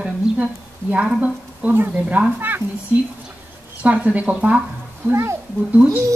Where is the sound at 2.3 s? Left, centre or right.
Right.